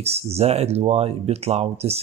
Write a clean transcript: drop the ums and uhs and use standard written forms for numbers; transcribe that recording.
X زائد ال Y بيطلعوا.